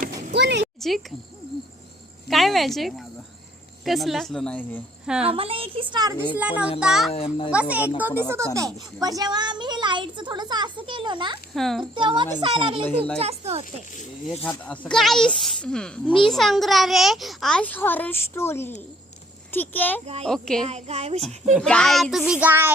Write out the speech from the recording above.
कोणी? मॅजिक काय? मॅजिक कसला? दिसलं नाही हे. आम्हाला एकही स्टार दिसला एक पण नव्हता. बस एक दोघांना दोन दिसत होते, कोणाला चांगलं दिसलं. पण जेव्हा आम्ही हे लाईटचं थोडस असं केलं ना, तर तेव्हा दिसायला लागले, खूप जास्त होते. एक हात असं. गाईस, मी सांगणार आहे आज हॉरर स्टोरी, ठीक आहे? ओके. गाय. हा, तुम्ही गाय.